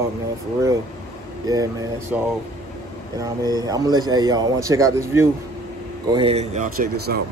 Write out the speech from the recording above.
Man, for real. Yeah, man. So, you know what I mean? I'm gonna let you, hey, y'all wanna check out this view? Go ahead and y'all check this out.